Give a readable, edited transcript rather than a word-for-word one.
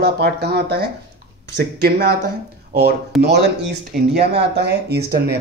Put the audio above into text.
Part कहाँ आता है? सिक्किम में आता है और नॉर्दर्न ईस्ट इंडिया में आता है, ईस्टर्न।